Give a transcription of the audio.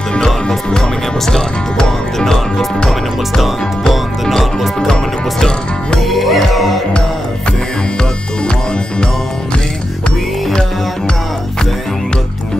The none, what's becoming and what's done. The one, the none, what's becoming and what's done. The one, the none, what's becoming and what's done. We are nothing but the one and only. We are nothing but the